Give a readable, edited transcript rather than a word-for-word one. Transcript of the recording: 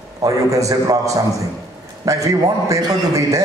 Or you can ziplock something. Now, if you want paper to be there,